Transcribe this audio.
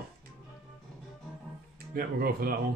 Yeah, we'll go for that one.